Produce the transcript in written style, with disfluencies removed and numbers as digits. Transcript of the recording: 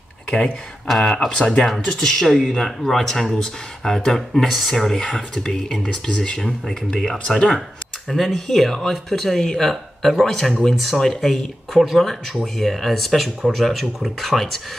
Okay, upside down, just to show you that right angles don't necessarily have to be in this position, they can be upside down. And then here I've put a right angle inside a quadrilateral here, a special quadrilateral called a kite.